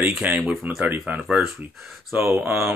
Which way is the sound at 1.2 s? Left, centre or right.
Centre.